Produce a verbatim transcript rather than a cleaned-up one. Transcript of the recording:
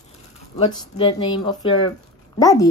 What's the name of your daddy?